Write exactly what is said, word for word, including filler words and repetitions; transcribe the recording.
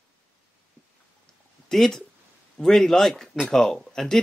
did really like Nicole and did.